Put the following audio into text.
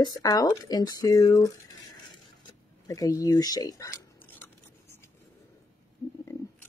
This out into like a U shape. And